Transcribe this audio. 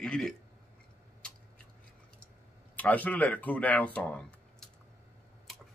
Eat it. I should have let it cool down some.